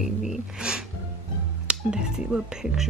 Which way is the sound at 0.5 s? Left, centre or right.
Right.